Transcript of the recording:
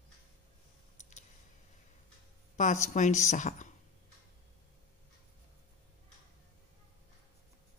5.6.